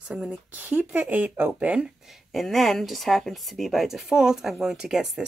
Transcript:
So I'm going to keep the 8 open, and then, just happens to be by default, I'm going to guess this.